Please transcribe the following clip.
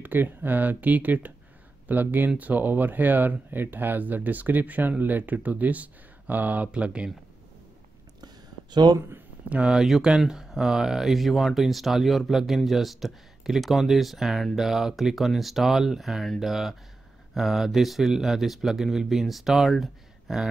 KiKit plugin. So over here it has the description related to this plugin. So you can, if you want to install your plugin, just click on this and click on install, and this plugin will be installed.